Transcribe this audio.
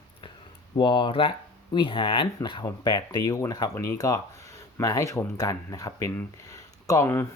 วรวิหารนะครับผม8ริ้วนะครับ วันนี้ก็ มาให้ชมกันนะครับ เป็น กล่อง